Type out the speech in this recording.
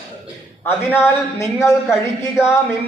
അതിനാൽ നിങ്ങൾ കഴിക്കുക.